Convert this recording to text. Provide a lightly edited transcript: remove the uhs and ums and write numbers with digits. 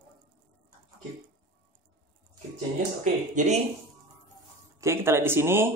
Keep changes. Oke, jadi oke, kita lihat di sini.